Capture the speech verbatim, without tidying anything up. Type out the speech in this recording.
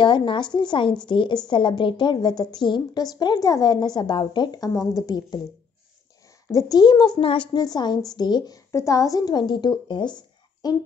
Year, National Science Day is celebrated with a theme to spread the awareness about it among the people. The theme of National Science Day two thousand twenty-two is